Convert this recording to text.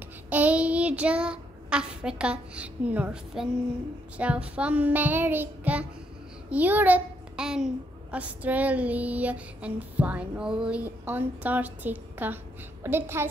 Asia, Africa, North and South America, Europe and Australia, and finally Antarctica. But it has